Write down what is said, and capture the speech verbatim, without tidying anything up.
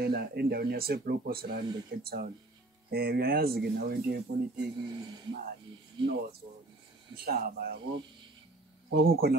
Endaweni yase-Bloubergstrand eCape Town. Uyayazi-ke nawe into yepolitiki nemali, nomnotho, nomhlaba, yabo. Kwakukhona.